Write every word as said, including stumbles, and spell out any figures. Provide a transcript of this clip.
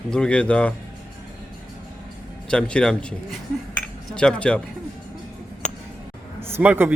Drugie da ciamci ramci. Ciap ciap. Smakowi.